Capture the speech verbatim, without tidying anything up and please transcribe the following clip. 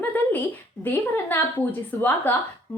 ಧರ್ಮದಲ್ಲಿ ದೇವರನ್ನ ಪೂಜಿಸುವಾಗ.